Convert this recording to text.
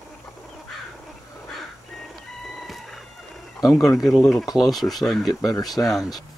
I'm going to get a little closer so I can get better sounds.